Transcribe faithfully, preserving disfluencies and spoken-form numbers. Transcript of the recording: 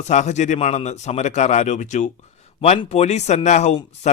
സാഹചര്യമാണെന്ന് സമരക്കാർ ആരോപിച്ചു. വൻ പോലീസ് സന്നാഹവും.